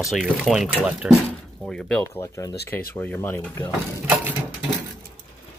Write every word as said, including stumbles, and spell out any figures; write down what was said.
Also your coin collector, or your bill collector in this case, where your money would go.